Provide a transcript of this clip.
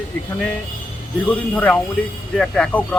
এখানে দীর্ঘদিন ধরে আওয়ামী লীগ যে একটা একক।